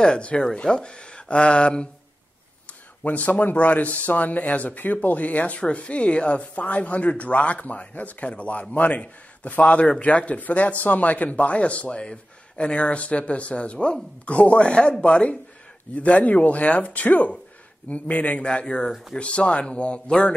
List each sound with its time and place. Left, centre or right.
0.0 s speech: left
3.0 s speech: left